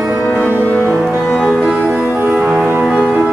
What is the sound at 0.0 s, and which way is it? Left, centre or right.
Music, centre.